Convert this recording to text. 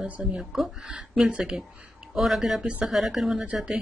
आसानी आपको मिल सके। और अगर आप इस्तिखारा करवाना चाहते